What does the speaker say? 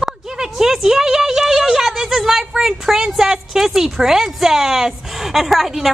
Give a kiss. Yeah. This is my friend Princess Kissy Princess. And her ID number.